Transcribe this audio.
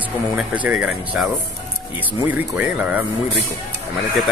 Es como una especie de granizado y es muy rico, la verdad, muy rico. Además, ¿qué tal?